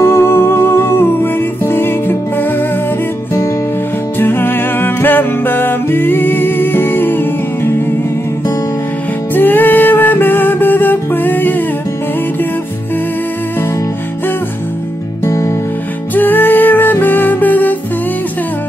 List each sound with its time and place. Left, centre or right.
0.0 s music: left
4.2 s music: left
9.3 s music: left
15.2 s music: left
16.2 s music: left